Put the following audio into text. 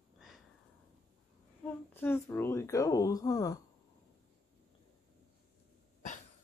It just really goes, huh?